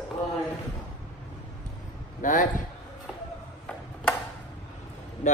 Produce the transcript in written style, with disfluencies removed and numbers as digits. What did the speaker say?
Đấy.